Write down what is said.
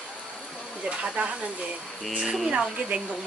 이제 바다 하는데 틈이 나온 게 냉동.